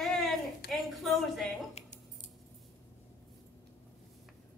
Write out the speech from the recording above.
And in closing,